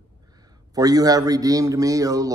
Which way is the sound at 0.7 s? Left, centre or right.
Centre.